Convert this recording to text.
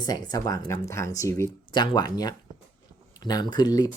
แสงสว่างนำทางชีวิต จังหวะเนี้ย น้ำขึ้นรีบ